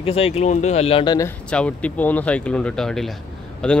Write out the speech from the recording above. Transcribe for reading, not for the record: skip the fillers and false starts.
സൈക്കിളും ഉണ്ട്, അല്ലാണ്ട് തന്നെ ചവിട്ടി പോകുന്ന സൈക്കിളുണ്ട് കേട്ടോ. കണ്ടില്ലേ? അത്.